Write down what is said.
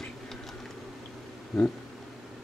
Yeah.